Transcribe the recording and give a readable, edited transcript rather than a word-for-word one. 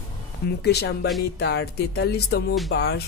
মুকেশ আম্বানি তার 43তম বার্ষিক।